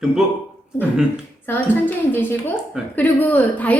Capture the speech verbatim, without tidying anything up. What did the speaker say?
듬뿍. 그래서 천천히 드시고 네. 그리고 다이어트.